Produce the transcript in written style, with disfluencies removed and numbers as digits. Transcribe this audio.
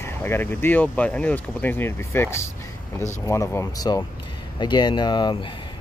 I got a good deal, but I knew there was a couple things needed to be fixed, and this is one of them. So again,